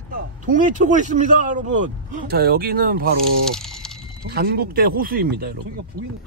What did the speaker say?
동이 트고 있습니다, 여러분. 자, 여기는 바로 단국대 호수입니다, 여러분.